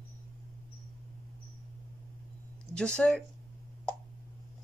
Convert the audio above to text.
Yo sé.